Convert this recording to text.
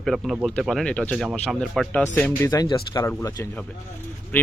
আপনারা বলতে পারেন। এটা হচ্ছে জামার সামনের পার্টটা, same design, just কালারগুলো চেঞ্জ হবে।